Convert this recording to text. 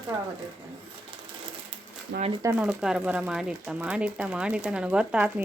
ಮಾಡಿಟ್ಟ ನೋಡು ಕಾರ್ಬಾರ, ಮಾಡಿಟ್ಟ ಮಾಡಿಟ್ಟ ಮಾಡಿಟ್ಟ. ನನಗೆ ಗೊತ್ತಾತು.